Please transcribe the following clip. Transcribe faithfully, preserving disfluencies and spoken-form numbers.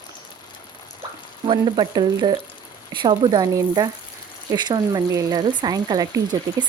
ಒಂದು ಬಟ್ಟಲ್ದ ಸಾಬುದಾನಿಯಿಂದ ಎಷ್ಟೊಂದು ಮಂದಿ ಎಲ್ಲರೂ ಸಾಯಂಕಾಲ ಟೀ ಜೊತೆಗೆ.